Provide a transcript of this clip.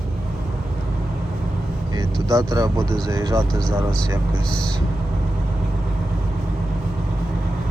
І туди треба буде заїжджати зараз якось.